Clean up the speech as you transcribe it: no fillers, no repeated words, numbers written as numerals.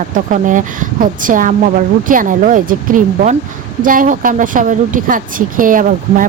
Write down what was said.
তখন হচ্ছে আম্মু আবার রুটি আনাইলো, এই যে ক্রিম বন। যাই হোক, আমরা সবাই রুটি খাচ্ছি, খেয়ে আবার ঘুমায়।